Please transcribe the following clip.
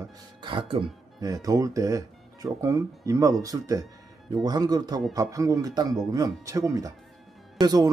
가끔 더울 때 조금 입맛 없을 때 요거 한 그릇하고 밥 한 공기 딱 먹으면 최고입니다. 그래서 오늘.